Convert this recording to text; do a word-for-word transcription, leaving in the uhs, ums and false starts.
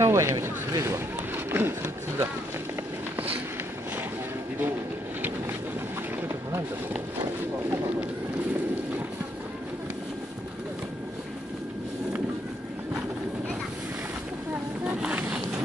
方がいいね、めちゃ滑るわ。つだ。ちょっと離れたとこ。